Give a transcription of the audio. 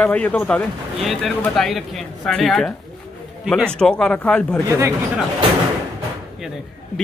भाई ये तो बता दे। ये तेरे को बता ही रखे हैं 8.5। मतलब स्टॉक आ रखा है आज भर के। ये देख कितना, ये देख।